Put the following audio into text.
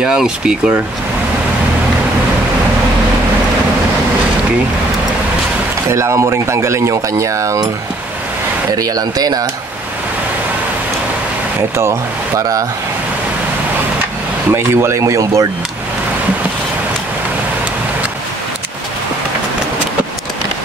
Speaker. Okay. Kailangan mo ring tanggalin yung kanyang aerial antenna. Ito, para may hiwalay mo yung board.